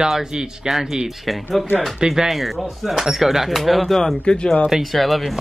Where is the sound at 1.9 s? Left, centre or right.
Centre.